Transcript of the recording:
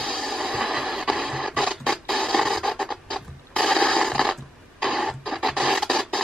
(no speech)